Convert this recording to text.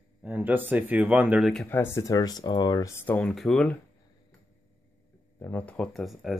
And just if you wonder, the capacitors are stone cool. They're not hot as